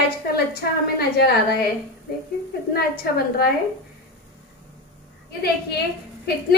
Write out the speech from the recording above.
आजकल अच्छा हमें नजर आ रहा है। देखिए कितना अच्छा बन रहा है। ये देखिए कितने।